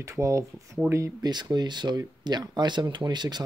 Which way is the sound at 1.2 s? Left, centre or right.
Right.